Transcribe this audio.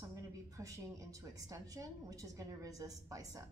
I'm going to be pushing into extension, which is going to resist bicep.